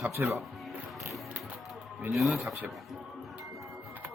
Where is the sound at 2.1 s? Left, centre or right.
Centre.